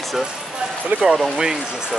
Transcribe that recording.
But look at all the wings and stuff.